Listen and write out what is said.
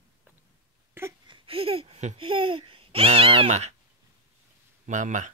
妈妈，妈妈。